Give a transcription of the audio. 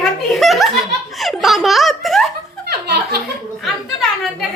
বাম হাত। আমি তো ডান হাত।